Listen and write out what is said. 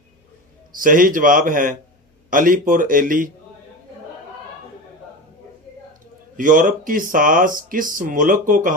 सही जवाब है अलीपुर एली। यूरोप की सांस किस मुल्क को कहा?